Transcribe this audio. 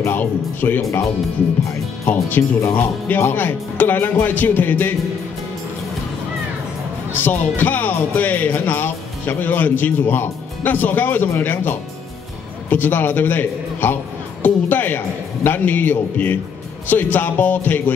老虎，所以用老虎虎牌，好，清楚了哈。了解。过来，咱看手提这手铐，对，很好，小朋友都很清楚哈。那手铐为什么有两种？不知道了，对不对？好，古代啊，男女有别，所以查埔提过。